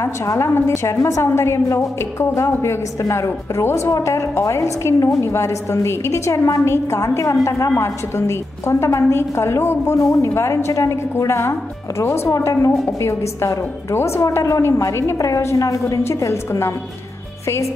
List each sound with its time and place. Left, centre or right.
0.0 s a woman's voice: left
16.1 s a woman's voice: left